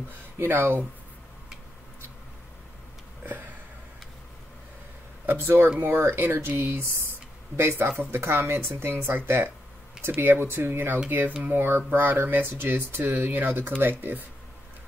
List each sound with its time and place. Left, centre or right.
0.4 s speech: right
3.3 s a sound: right
5.2 s speech: right